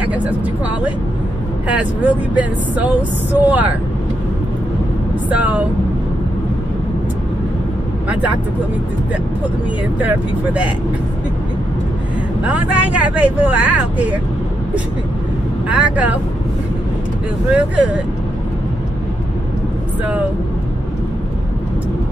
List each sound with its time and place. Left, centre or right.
0.0 s speech: centre
1.7 s speech: centre
5.3 s speech: centre
8.1 s speech: centre
9.9 s speech: centre
12.5 s speech: centre
15.7 s speech: centre
17.5 s speech: centre